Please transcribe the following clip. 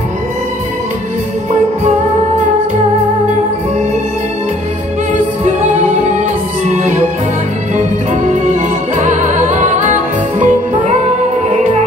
Мы память, мы звездная память друг друга. Мы память.